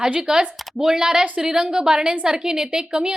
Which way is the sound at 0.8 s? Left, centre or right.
Centre.